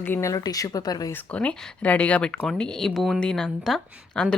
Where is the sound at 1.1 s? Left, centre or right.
Left.